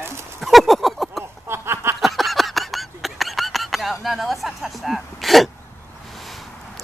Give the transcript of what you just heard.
No, no, no, let's not touch that.